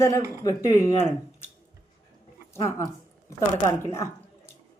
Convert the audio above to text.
തന്നെ വെട്ടി വിഴുങ്ങാണ്. ആ ആ അവിടെ കാണിക്കുന്ന. ആ.